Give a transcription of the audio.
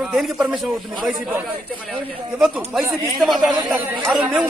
దేనికి పర్మిషన్ అవుతుంది? వైసీపీ ఇవ్వద్దు. వైసీపీ ఇస్తే మాత్రం ఆ రోజు మేము.